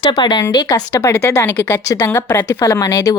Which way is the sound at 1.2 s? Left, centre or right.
Left.